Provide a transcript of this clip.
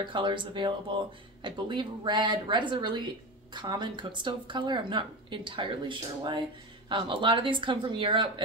Colors available. I believe red. Red is a really common cookstove color. I'm not entirely sure why. A lot of these come from Europe.